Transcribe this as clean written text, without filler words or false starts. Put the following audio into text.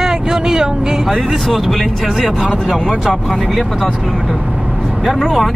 मैं क्यों नहीं जाऊंगी? अदिति सोच बुलंदशहर से यथार्थ जाऊंगा चाप खाने के लिए 50 किलोमीटर। यार मेरे को वहाँ।